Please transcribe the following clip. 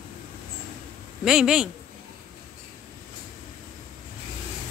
Vem, vem.